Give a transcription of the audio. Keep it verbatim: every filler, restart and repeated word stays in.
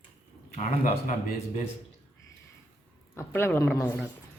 ஆனந்தாஸ்னா base base. அப்போல்லாம் விளம்பரம் பண்ணக்கூடாது.